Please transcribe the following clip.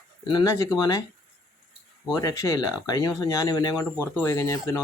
എന്നാ ചിക്ക് മോനെ, ഒരു രക്ഷയില്ല. കഴിഞ്ഞ ദിവസം ഞാൻ ഇവനെ കൊണ്ട് പുറത്ത് പോയി കഴിഞ്ഞാൽ പിന്നെ.